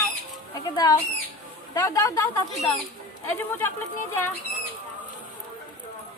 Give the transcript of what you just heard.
একে দাও, দাও দাও দাও, তাতে দাও। এই যে চকলেট নিয়ে যা।